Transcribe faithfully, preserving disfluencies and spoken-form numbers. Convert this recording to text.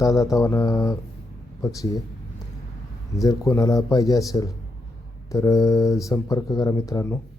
ताजा तवाना पक्षी आहे. जर कोणाला पाहिजे असेल तर संपर्क करा मित्रांनो.